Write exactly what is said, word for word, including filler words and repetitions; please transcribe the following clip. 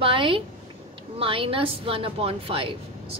By minus one upon five. So